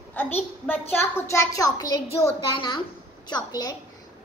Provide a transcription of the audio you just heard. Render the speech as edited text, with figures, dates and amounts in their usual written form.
अभी बचा कुचा चॉकलेट जो होता है ना, चॉकलेट।